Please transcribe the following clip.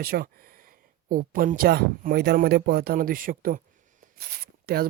ओपनच्या मैदानामध्ये पळताना दिसू शकतो. त्याच.